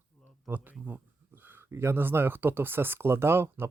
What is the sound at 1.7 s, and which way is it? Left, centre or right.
Speech, right.